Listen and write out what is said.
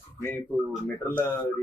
మేము ఇప్పుడు మెటీరియల్.